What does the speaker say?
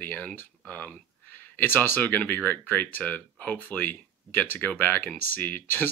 The end. It's also going to be great to hopefully get to go back and see just